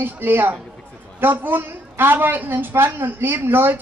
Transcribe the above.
Nicht leer. Dort wohnen, arbeiten, entspannen und leben Leute.